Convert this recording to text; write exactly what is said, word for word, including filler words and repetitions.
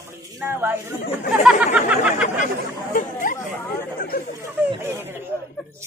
என்ன வாயில?